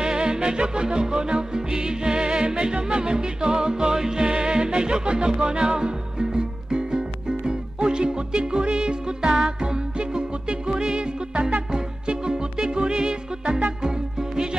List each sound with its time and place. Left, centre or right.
0.0 s music: right